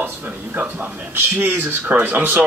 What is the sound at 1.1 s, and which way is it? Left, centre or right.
Speech, right.